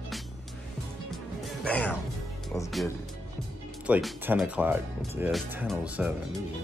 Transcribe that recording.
Bam! Let's get it. It's like 10 o'clock. Yeah, it's 10:07.